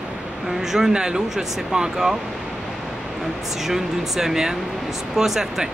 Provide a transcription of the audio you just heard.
Un jeûne à l'eau, je ne sais pas encore. Un petit jeûne d'une semaine, c'est pas certain.